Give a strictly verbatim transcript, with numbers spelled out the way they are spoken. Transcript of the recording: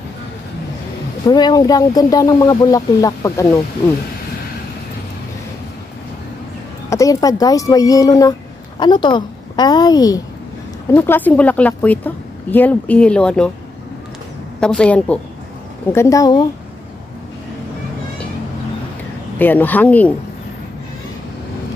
Pero ang ganda ng mga bulaklak pag ano. Mm. At ayan pa guys, may yellow na. Ano to? Ay, anong klaseng bulaklak po ito? Yellow, yellow ano. Tapos ayan po. Ang ganda oh. Ayan oh, hanging.